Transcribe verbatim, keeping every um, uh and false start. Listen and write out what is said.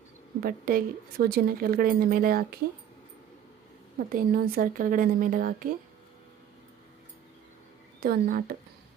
ಬಟ್ಟೆಗೆ ಸೂಜಿನ ಕೆಳಗಡೆಯಿಂದ ಮೇಲೆ ಹಾಕಿ ಮತ್ತು ಇನ್ನೊಂದು ಸಾರಿ ಕೆಳಗಡೆಯಿಂದ ಮೇಲೆ ಹಾಕಿ ಮತ್ತು ಒಂದು ನಾಟು.